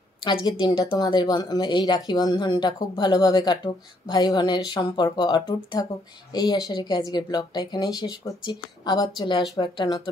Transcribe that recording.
আজকের দিনটা তোমাদের এই রাখি বন্ধনটা খুব ভালোভাবে কাটুক, ভাই বোনের সম্পর্ক অটুট থাকুক, এই আশা রেখে আজকের ব্লগটা এখানেই শেষ করছি। আবার চলে আসবো একটা নতুন।